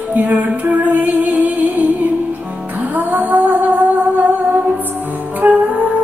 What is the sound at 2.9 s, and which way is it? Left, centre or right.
Music, right.